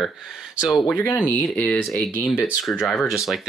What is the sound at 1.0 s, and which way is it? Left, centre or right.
Speech, left.